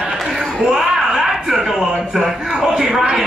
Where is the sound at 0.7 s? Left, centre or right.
Centre.